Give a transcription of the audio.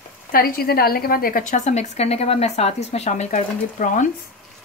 सारी चीज़ें डालने के बाद एक अच्छा सा मिक्स करने के बाद मैं साथ ही इसमें शामिल कर दूँगी प्रॉन्स।